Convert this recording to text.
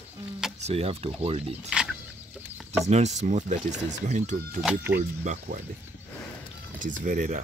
So you have to hold it. It is not smooth that it is going to be pulled backward. It is very rough.